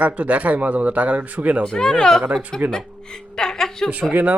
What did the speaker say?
একটু দেখাই মাঝে মাঝে, টাকাটা একটু শুকে নাও তুমি, হ্যাঁ, টাকাটা একটু শুকে নাও, টাকা শুকে নাও।